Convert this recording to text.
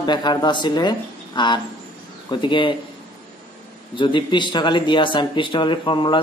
ব্যাসাৰ্ধ আছিলে আৰ। গতিকে যদি পৃষ্ঠকালি দিয়া আছে, আমি পৃষ্ঠকালিৰ ফৰ্মুলা।